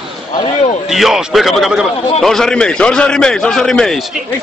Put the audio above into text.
Dios, venga, venga, venga. No os arriméis, no os arriméis, no os arriméis.